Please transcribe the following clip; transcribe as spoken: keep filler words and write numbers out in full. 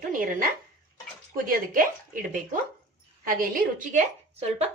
ನೀರನ್ನ ಕುದಿಯೋದಕ್ಕೆ ಇಡಬೇಕು. ಹಾಗೆ ಇಲ್ಲಿ ರುಚಿಗೆ ಸ್ವಲ್ಪ.